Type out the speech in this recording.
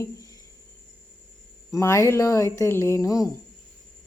మాయలో అయితే లేను.